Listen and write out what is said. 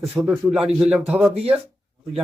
ছোট একটু লাড়ি ফেললাম থাবা দিয়ে। ওই।